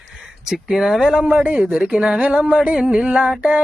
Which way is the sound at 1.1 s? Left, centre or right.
Right.